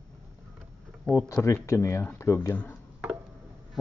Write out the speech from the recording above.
Och trycker ner pluggen.